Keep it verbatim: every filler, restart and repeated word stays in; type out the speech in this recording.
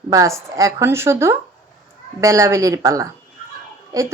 বাস, এখন শুধু বেলাবেলির পালা। এই।